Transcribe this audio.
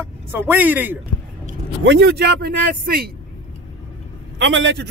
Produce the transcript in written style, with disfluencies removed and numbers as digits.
It's a weed eater. When you jump in that seat, I'm gonna let you.